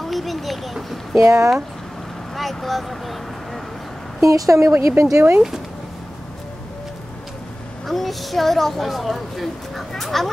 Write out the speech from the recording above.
We've been digging. Yeah. My gloves are getting dirty. Can you show me what you've been doing? I'm going to show the hole. I'm